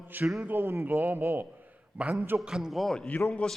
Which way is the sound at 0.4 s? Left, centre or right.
Right.